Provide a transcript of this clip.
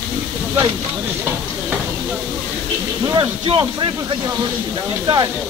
Мы вас ждем при выходе Виталий.